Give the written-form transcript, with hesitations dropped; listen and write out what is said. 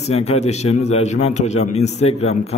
İsteyen kardeşlerimiz Ercüment Hocam Instagram